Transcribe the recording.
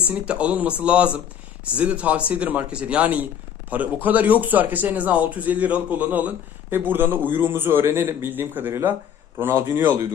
Kesinlikle alınması lazım. Size de tavsiye ederim arkadaşlar. Yani para o kadar yoksa arkadaşlar en azından 650 liralık olanı alın. Ve buradan da uyruğumuzu öğrenelim bildiğim kadarıyla. Ronaldinho'yu alıyorduk.